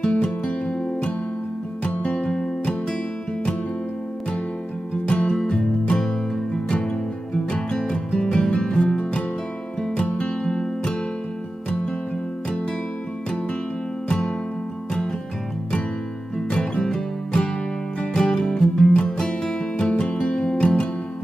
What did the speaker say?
(no speech)